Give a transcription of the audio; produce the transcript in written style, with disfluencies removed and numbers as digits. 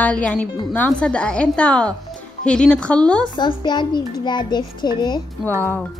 يعني ما مصدقة إمتى هيلين تخلص. Sosyal bilgiler defteri. Wow.